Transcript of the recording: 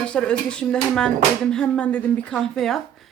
Arkadaşlar, Özge şimdi hemen dedim bir kahve yap.